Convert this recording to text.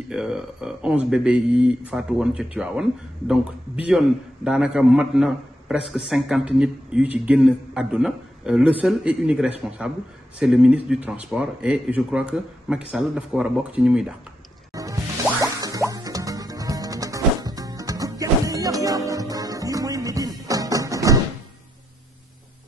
11 bébés yi faatu woon ca Tivaouane. Donc bi yoon daanaka mat na presque 50 nit yu ci génn àdduna. Le seul et unique responsable, c'est le ministre du transport, et je crois que Macky Sall daf ko war a bokk ci ñi muy dàq.